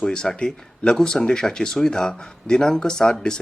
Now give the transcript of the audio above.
सोयीसाठी लघु संदेशाची सुविधा दिनांक 7 डिसेंबर.